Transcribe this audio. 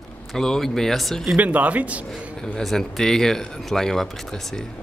Hallo, ik ben Jasser. Ik ben David. En wij zijn tegen het Lange Wappertracé.